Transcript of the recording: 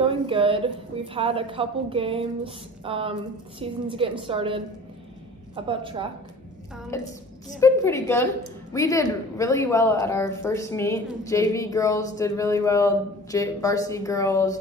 Going good. We've had a couple games. Season's getting started. How about track? It's been pretty good. We did really well at our first meet. JV girls did really well. Varsity girls,